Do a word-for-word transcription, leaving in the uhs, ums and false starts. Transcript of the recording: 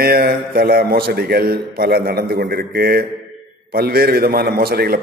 இணையதள மோசடிகள் பல நடந்து கொண்டிருக்கு. பல்வேறு விதமான மோசடிகளை.